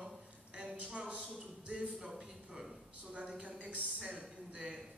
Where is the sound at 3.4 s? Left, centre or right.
Right.